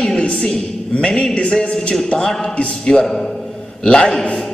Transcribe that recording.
You will see many desires which you thought is your life.